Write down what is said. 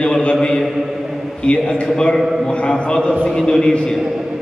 والغربية هي أكبر محافظة في إندونيسيا.